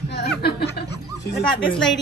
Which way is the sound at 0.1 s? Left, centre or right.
Left.